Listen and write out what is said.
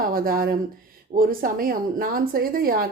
அவதாரம். ஒரு சமயம் நான் செய்த